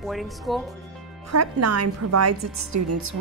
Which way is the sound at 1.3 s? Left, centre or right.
Right.